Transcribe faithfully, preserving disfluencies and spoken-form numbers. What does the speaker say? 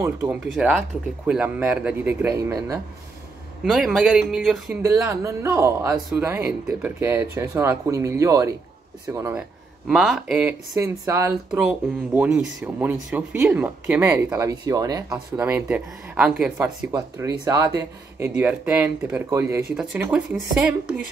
Molto con piacere, altro che quella merda di The Gray Man. Non è magari il miglior film dell'anno? No, assolutamente, perché ce ne sono alcuni migliori, secondo me. Ma è senz'altro un buonissimo, buonissimo film che merita la visione, assolutamente, anche per farsi quattro risate, è divertente, per cogliere citazioni, quel film semplice.